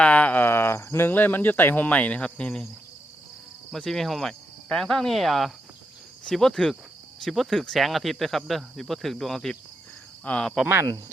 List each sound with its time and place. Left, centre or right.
0.0 s speech: centre
3.7 s speech: centre
10.2 s speech: centre